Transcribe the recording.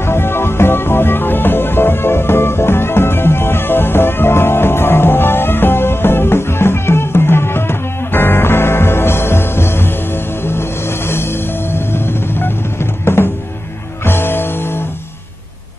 (no speech)